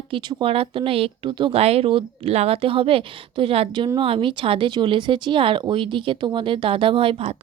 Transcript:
কিছু করার তো নয়, একটু তো গায়ে রোদ লাগাতে হবে। তো যার জন্য আমি ছাদে চলে এসেছি। আর ওইদিকে তোমাদের দাদাভাই ভাত।